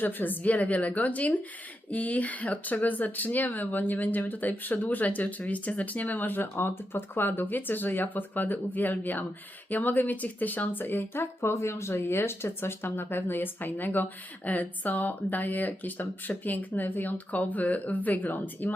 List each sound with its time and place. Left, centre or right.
0.0 s speech: left
11.2 s speech: left